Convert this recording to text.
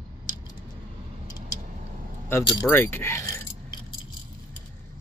of the brake.